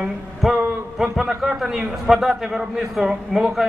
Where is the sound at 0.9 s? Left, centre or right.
Centre.